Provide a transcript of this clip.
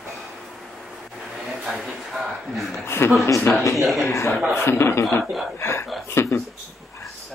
แม้ภัยพิฆาต